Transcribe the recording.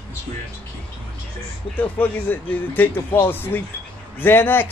What the fuck is it? Did it take to fall asleep? Xanax?